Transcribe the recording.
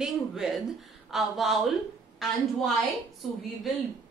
With a vowel and Y, so we will